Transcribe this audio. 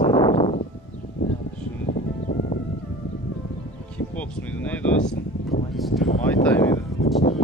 Şu Kickbox muydu? Neydi o? Muay Thai mıydı?